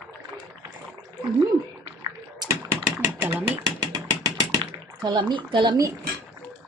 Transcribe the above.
Kalami. Kalami, kalami.